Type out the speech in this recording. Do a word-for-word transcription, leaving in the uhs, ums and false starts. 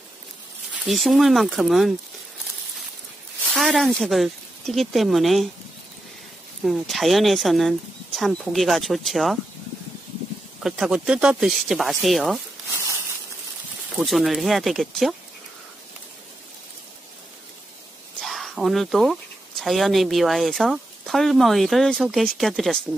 이 식물만큼은 파란색을 띠기 때문에 자연에서는 참 보기가 좋죠. 그렇다고 뜯어 드시지 마세요. 보존을 해야 되겠죠? 자, 오늘도 자연의 미화에서 털머위를 소개시켜 드렸습니다.